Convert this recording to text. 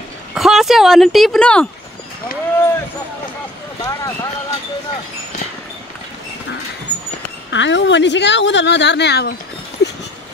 खस्यो भने टिप्नु। हामी ऊ भनिसक्यो, उँधो नझर्ने अब।